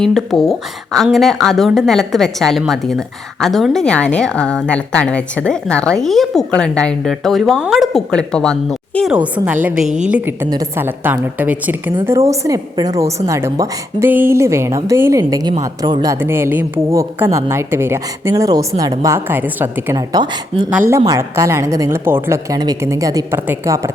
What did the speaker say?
നീണ്ടു പോവും. അങ്ങനെ അതുകൊണ്ട് നിലത്ത് വെച്ചാലും മതിയെന്ന്. അതുകൊണ്ട് ഞാൻ നിലത്താണ് വെച്ചത്. നിറയെ പൂക്കളുണ്ടായിട്ടുണ്ട് കേട്ടോ. ഒരുപാട് പൂക്കളിപ്പോൾ വന്നു. ഈ റോസ് നല്ല വെയിൽ കിട്ടുന്നൊരു സ്ഥലത്താണ് കേട്ടോ വെച്ചിരിക്കുന്നത്. റോസിന് എപ്പോഴും റോസ് നടുമ്പോൾ വെയിൽ വേണം. വെയിലുണ്ടെങ്കിൽ മാത്രമേ ഉള്ളൂ അതിന്റെ ഇലയും പൂവും ഒക്കെ നന്നായിട്ട് വരിക. നിങ്ങൾ റോസ് നടുമ്പോൾ ആ കാര്യം ശ്രദ്ധിക്കണം കേട്ടോ. നല്ല മഴക്കാലമാണെങ്കിൽ നിങ്ങൾ പോട്ടിലൊക്കെയാണ് വെക്കുന്നതെങ്കിൽ അത് ഇപ്പുറത്തേക്കോ അപ്പുറത്തേക്കോ.